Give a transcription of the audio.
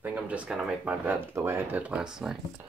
I think I'm just gonna make my bed the way I did last night.